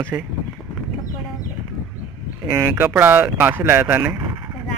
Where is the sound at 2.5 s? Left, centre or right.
Right.